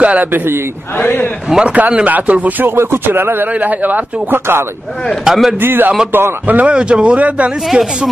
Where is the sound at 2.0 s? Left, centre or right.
Right.